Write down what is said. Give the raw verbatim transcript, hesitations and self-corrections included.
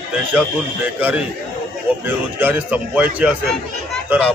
देशातून बेकारी व बेरोजगारी संपवायची असेल तर.